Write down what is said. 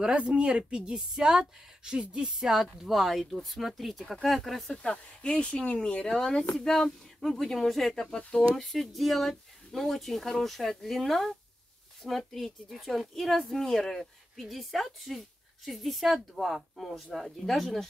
Размеры 50, 62 идут. Смотрите, какая красота. Я еще не мерила на себя. Мы будем уже это потом все делать. Но очень хорошая длина. Смотрите, девчонки. И размеры 50, 62 можно одеть. Даже на